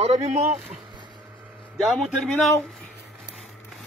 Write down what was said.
Ahora mismo ya hemos terminado.